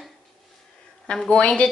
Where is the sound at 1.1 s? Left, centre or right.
Centre.